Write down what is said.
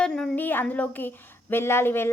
నుండి అందులోకి వెళ్ళాలి.